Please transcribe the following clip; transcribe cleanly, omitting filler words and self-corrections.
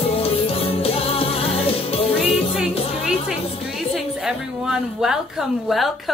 Greetings, greetings, greetings, everyone. Welcome, welcome.